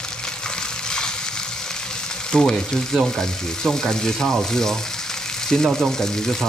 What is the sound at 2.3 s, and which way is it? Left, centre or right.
Speech, centre.